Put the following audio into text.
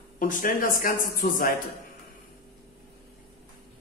Und stellen das Ganze zur Seite.